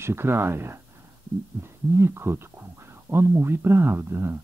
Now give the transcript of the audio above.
Się kraje. Nie, kotku, on mówi prawdę.